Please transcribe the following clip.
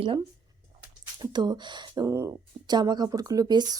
দিলাম। তো জামা কাপড়গুলো বেশ।